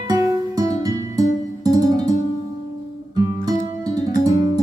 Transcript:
(no speech)